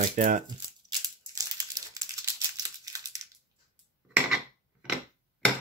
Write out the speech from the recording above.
Like that.